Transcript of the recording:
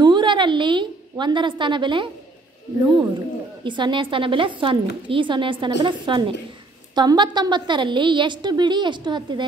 100ರಲ್ಲಿ ಒಂದರ ಸ್ಥಾನ ಬೆಲೆ 100, ಈ ಸೊನ್ನೆಯ ಸ್ಥಾನ ಬೆಲೆ 0, ಈ ಸೊನ್ನೆಯ ಸ್ಥಾನ ಬೆಲೆ 0. 99ರಲ್ಲಿ ಎಷ್ಟು ಬಿಡಿ ಎಷ್ಟು ಹತ್ತಿದೆ?